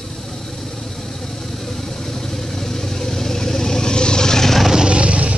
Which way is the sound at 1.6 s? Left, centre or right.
Centre.